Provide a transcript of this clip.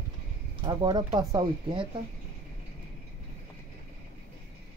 Agora passar 80.